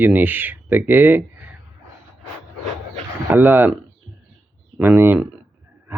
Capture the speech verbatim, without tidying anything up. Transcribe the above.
জিনিস থেকে আল্লাহ মানে।